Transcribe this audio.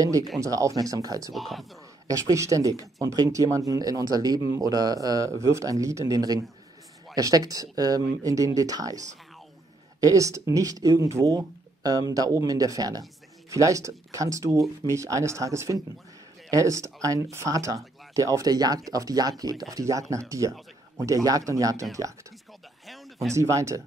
Ständig unsere Aufmerksamkeit zu bekommen. Er spricht ständig und bringt jemanden in unser Leben oder wirft ein Lied in den Ring. Er steckt in den Details. Er ist nicht irgendwo da oben in der Ferne. Vielleicht kannst du mich eines Tages finden. Er ist ein Vater, der auf die Jagd geht, auf die Jagd nach dir. Und er jagt und jagt und jagt. Und sie weinte.